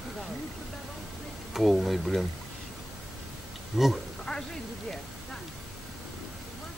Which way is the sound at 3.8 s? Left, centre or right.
Centre.